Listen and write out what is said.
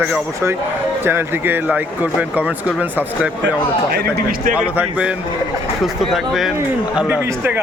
থাকে অবশ্যই চ্যানেলটিকে লাইক করবেন, কমেন্টস করবেন, সাবস্ক্রাইব করে আমাদের পাশে থাকবেন। ভালো থাকবেন, সুস্থ থাকবেন। আল্লাহ হাফেজ।